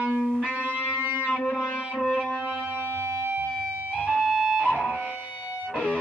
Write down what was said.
(no speech)